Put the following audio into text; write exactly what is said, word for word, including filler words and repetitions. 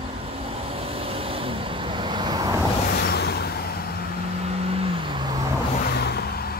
(no speech)